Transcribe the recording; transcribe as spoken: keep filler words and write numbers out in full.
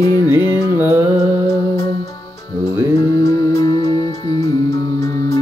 In love with you.